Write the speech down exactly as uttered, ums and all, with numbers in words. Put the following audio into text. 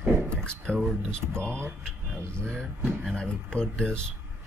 Export this bot as it, and I will put this.